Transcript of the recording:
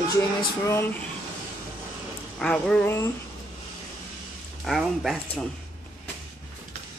Jimmy's room, our room, our own bathroom.